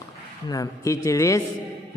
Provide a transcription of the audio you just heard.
Nah, ijlis.